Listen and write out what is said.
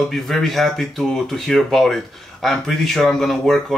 I'll be very happy to hear about it. I'm pretty sure I'm gonna work